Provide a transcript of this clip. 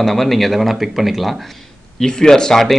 அந்த மாதிரி நீங்கள் எதை வேணால் பிக் பண்ணிக்கலாம். If you are starting.